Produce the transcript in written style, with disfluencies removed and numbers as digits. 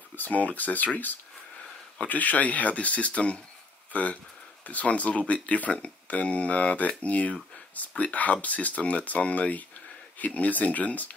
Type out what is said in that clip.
Small accessories. I'll just show you how this system for this one's a little bit different than that new split hub system that's on the Hit and Miss engines.